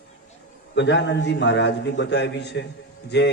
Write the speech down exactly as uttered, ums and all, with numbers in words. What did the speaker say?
ગજાનંદજી મહારાજની બતાવી છે, જે.